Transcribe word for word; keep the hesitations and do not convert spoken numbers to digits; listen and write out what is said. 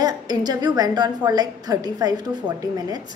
Interview went on for like thirty five to forty minutes.